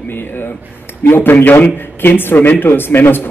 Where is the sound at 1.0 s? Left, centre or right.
Left.